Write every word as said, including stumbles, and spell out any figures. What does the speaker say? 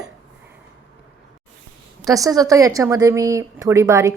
तसेच आता याच्यामध्ये मी थोडी बारीक.